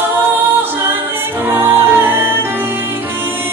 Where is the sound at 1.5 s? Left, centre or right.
Right.